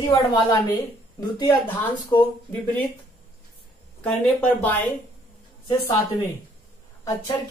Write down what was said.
वर्णमाला में द्वितीय अर्धांश को विपरीत करने पर बाएं से सातवें अक्षर।